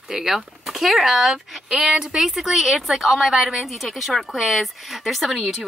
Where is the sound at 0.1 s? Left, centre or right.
Centre.